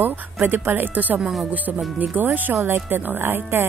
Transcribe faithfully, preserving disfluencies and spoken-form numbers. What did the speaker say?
Pwede pala ito sa mga gusto magnegosyo, like ten all items.